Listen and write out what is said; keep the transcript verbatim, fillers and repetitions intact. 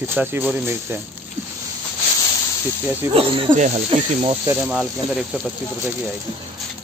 सित्तासी बोरी मिर्च है, सित्तासी बोरी मिर्च है, हल्की सी मॉइस्चर है माल के अंदर, एक सौ पच्चीस रुपये की आएगी।